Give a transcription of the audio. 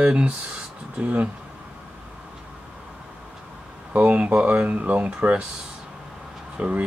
Home button, long press for